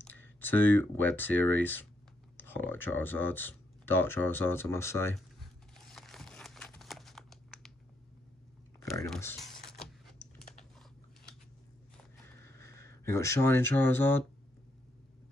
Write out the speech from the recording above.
Two web series Holo Charizards. Dark Charizards, I must say. Very nice. We got Shining Charizard.